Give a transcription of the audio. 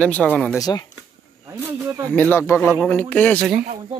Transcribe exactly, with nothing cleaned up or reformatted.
पनि सघाउनु हुँदैछ। हामी लगभग लगभग निकै आइसक्यौँ।